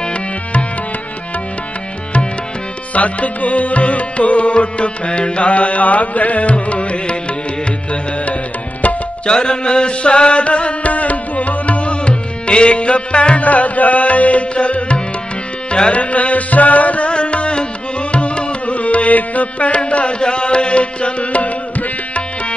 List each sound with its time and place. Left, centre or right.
0.0 s music: left
2.9 s music: left
9.2 s music: left